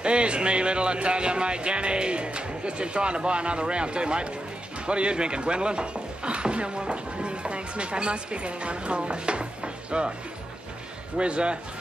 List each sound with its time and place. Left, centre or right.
0.0 s speech: right
11.1 s speech: right